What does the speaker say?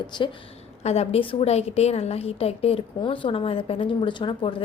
வச்சு அது அப்படியே சூடாகிக்கிட்டே நல்லா ஹீட் ஆகிக்கிட்டே இருக்கும். ஸோ நம்ம இதை பிணைஞ்சு முடிச்சோன்னே போடுறது.